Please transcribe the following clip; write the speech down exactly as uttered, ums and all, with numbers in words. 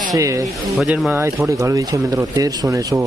છે. વજનમાં આ થોડીક હળવી છે મિત્રો, તેરસો ને સો.